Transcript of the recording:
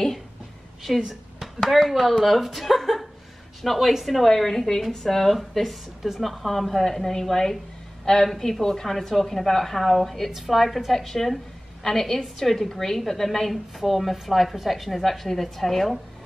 She's very well loved. She's not wasting away or anything, so this does not harm her in any way. People were kind of talking about how it's fly protection, and it is to a degree, but the main form of fly protection is actually the tail.